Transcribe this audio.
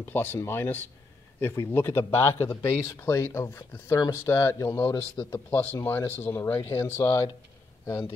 Plus and minus. If we look at the back of the base plate of the thermostat, you'll notice that the plus and minus is on the right hand side and